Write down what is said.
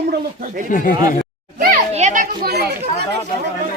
এ দেখো।